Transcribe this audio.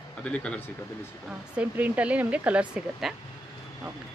ಅದರಲ್ಲಿ ಕಲರ್ ಸಿಗುತ್ತೆ, ಅದರಲ್ಲಿ ಸಿಗುತ್ತೆ. ಸೇಮ್ ಪ್ರಿಂಟಲ್ಲಿ ನಿಮಗೆ ಕಲರ್ ಸಿಗುತ್ತೆ. ಓಕೆ.